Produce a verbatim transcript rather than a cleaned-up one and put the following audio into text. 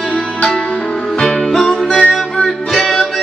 They'll never damage.